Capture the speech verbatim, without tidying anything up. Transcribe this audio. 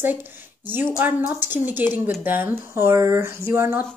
Like you are not communicating with them, or you are not.